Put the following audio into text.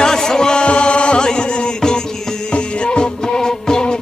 سواي.